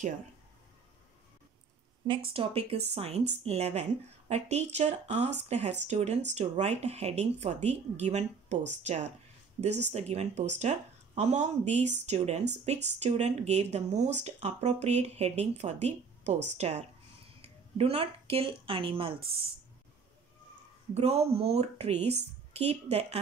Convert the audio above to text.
Here. Next topic is Science 11. A teacher asked her students to write a heading for the given poster. This is the given poster. Among these students, which student gave the most appropriate heading for the poster? Do not kill animals. Grow more trees. Keep the